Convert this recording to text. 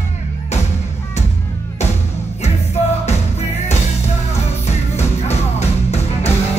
With or without you, come on.